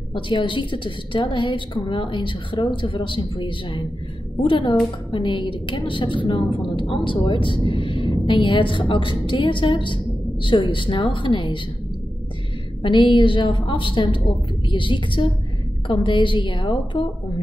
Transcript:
Wat jouw ziekte te vertellen heeft, kan wel eens een grote verrassing voor je zijn. Hoe dan ook, wanneer je de kennis hebt genomen van het antwoord en je het geaccepteerd hebt, zul je snel genezen. Wanneer je jezelf afstemt op je ziekte, kan deze je helpen om